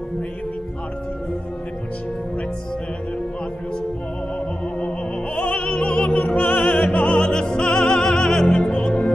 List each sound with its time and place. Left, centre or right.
4.7 s music: left
6.7 s opera: left